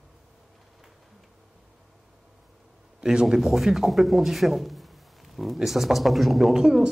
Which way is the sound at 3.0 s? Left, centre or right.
Centre.